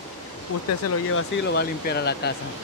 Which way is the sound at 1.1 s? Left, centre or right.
Left.